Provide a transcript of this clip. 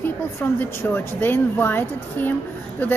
People from the church, they invited him to the